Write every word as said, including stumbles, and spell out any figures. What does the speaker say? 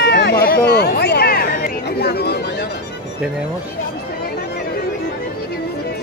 ¿Cómo va todo? Aquí tenemos.